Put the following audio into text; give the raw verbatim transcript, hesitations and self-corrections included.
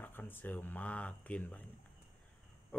Akan semakin banyak.